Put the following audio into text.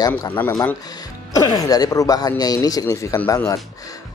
Karena memang dari perubahannya ini signifikan banget.